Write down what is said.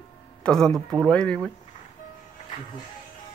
Estás dando puro aire, güey.